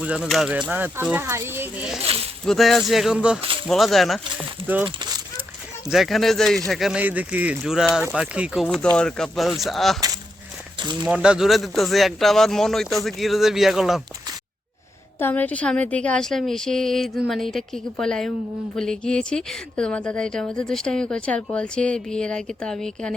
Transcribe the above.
বোঝানো যাবে না। তো কোথায় আছি এখন তো বলা যায় না। তো যেখানে যাই সেখানেই দেখি জোড়ার পাখি, কবুতর, কাপলস। আহ, মনটা জুড়ে দিতেছে। একটা আবার মন হইতাছে কি যে বিয়া করলাম। তো আমরা একটু সামনের দিকে আসলাম, এসে এই মানে এটা কী কী বলে আমি ভুলে গিয়েছি। তো তোমার দাদা এটার মধ্যে দুষ্টামি করছে আর বলছে বিয়ের আগে তো আমি এখানে।